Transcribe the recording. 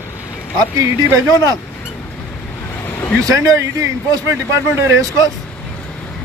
आपकी ईडी भेजो ना. You send ED, enforcement department, race course.